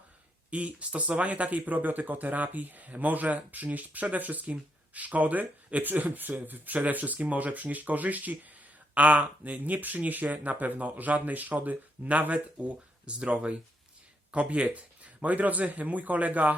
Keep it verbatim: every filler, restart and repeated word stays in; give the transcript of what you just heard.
I stosowanie takiej probiotykoterapii może przynieść przede wszystkim szkody, przede wszystkim może przynieść korzyści, a nie przyniesie na pewno żadnej szkody, nawet u zdrowej kobiety. Moi drodzy, mój kolega